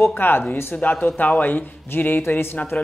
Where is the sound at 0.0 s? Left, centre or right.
Left.